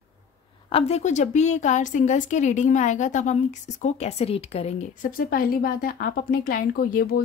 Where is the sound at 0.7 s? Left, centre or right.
Left.